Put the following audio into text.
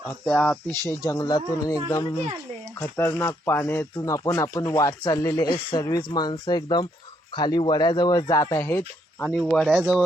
त्या अतिशय जंगलातून आणि एकदम खतरनाक पाण्यातून आपण आपण वाट चाललेली आहे. सर्वच माणसं एकदम खाली वड्याजवळ जात आहेत आणि वड्याजवळ.